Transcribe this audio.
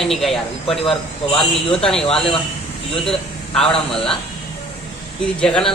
ఎన్నికయ్యారు. ఇప్పటి వరకు వాళ్ళు యువతని, వాళ్ళు యువత కావడం వల్ల ఇది జగన్.